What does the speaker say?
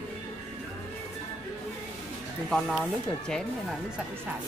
Mình còn nước rửa chén hay là nước sạch nước xả.